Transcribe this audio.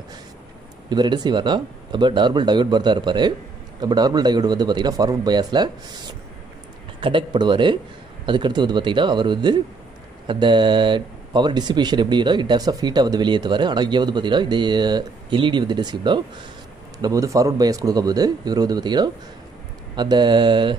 இவர் என்ன செய்வார்னா, நம்ம நார்மல் டயோட் மாதிரி தான் இருப்பார். நம்ம நார்மல் டயோடு வந்து பார்த்திங்கன்னா ஃபார்வர்ட் பயாஸில் கண்டக்ட் பண்ணுவார். அதுக்கடுத்து வந்து பார்த்திங்கன்னா அவர் வந்து அந்த பவர் டிசிபேஷன் எப்படின்னா in terms of ஹீட்டாக வந்து வெளியேற்றுவார். ஆனால் இங்கே வந்து பார்த்திங்கன்னா இந்த எல்இடி வந்து என்ன செய்யும்னா, நம்ம வந்து ஃபார்வர்ட் பயாஸ் கொடுக்கும்போது இவர் வந்து பார்த்திங்கன்னா அந்த